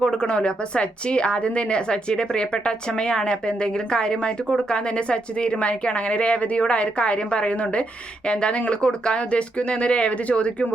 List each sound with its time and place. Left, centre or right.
0.0 s a woman's voice: left